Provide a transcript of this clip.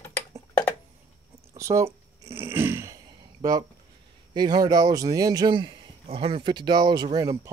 So, about $800 in the engine, $150 of random